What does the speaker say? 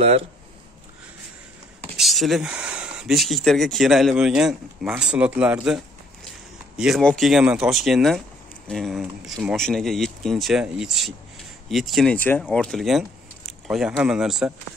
Ishchilik 5 gektarga kerakli bo'lgan mahsulotlarni yig'ib olib kelganman Toshkentdan. Shu mashinaga yetgunicha ortilgan, qolgan hamma narsa.